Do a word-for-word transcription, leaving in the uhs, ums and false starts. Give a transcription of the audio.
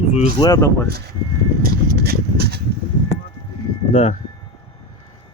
З ледами. Да.